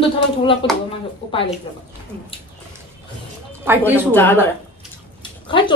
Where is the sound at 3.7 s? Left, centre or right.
Centre.